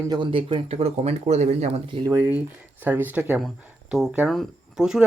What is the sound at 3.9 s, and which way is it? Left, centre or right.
Speech, centre.